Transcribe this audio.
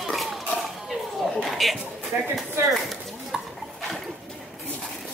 Second serve.